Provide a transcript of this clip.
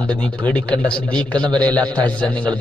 നീ പേടിക്കണ്ട സിദ്ദീഖ് എന്നവരെ, ലാ തഹ്സൻ, നിങ്ങൾ.